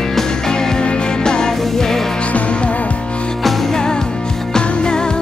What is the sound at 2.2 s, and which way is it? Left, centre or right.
Music, left.